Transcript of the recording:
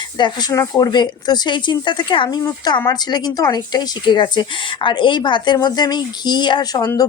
দেখাশোনা করবে। তো সেই চিন্তা থেকে আমি মুক্ত, আমার ছেলে কিন্তু অনেকটাই শিখে গেছে। আর এই ভাতের মধ্যে আমি ঘি আর সন্দ।